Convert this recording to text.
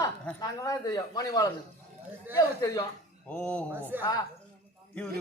நாங்க தான் தெரியும் மணிமாலன். எப்படி தெரியும்? ஓ. ஆ. இவரு.